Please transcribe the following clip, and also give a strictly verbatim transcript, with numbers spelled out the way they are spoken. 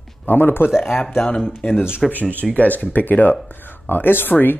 I'm gonna put the app down in, in the description so you guys can pick it up. Uh, it's free.